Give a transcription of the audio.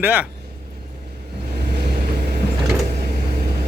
เด้อ